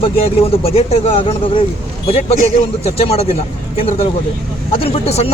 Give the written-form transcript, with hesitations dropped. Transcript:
ಬಗ್ಗೆ ಆಗಲಿ, ಒಂದು ಬಜೆಟ್ ಹಗರಣದ ಬಜೆಟ್ ಬಗ್ಗೆ ಆಗಲಿ ಒಂದು ಚರ್ಚೆ ಮಾಡೋದಿಲ್ಲ ಕೇಂದ್ರದಲ್ಲಿ ಹೋದರೆ. ಅದನ್ನು ಬಿಟ್ಟು ಸಣ್ಣ.